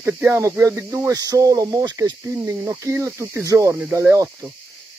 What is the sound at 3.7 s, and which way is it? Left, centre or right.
Speech, centre.